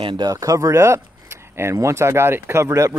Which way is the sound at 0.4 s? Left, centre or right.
Right.